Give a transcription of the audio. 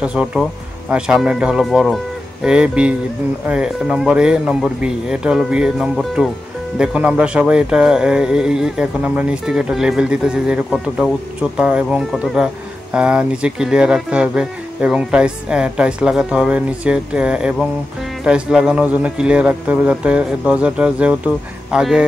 ছোট আর সামনেরটা হলো বড়। A B number A, number B, এটা হলো বি নম্বর 2। দেখুন আমরা সবাই এটা এখন আমরা নিচ থেকে এটা লেভেল দিতেছি যে এটা কতটা উচ্চতা এবং কতটা নিচে ক্লিয়ার রাখতে হবে এবং টাইলস লাগাতে হবে নিচে, এবং টাইলস লাগানোর জন্য ক্লিয়ার রাখতে হবে যাতে দরজাটা যেহেতু আগে।